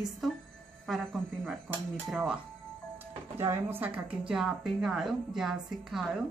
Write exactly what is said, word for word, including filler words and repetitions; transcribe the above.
Listo para continuar con mi trabajo. Ya vemos acá que ya ha pegado, ya ha secado.